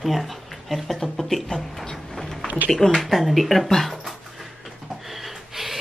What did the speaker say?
Nya, pero pa to puti ta. Puti unta na di ra pa.